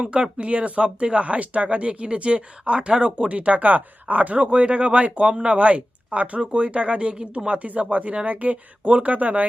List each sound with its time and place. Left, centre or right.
0.0 s speech: right
3.3 s speech: right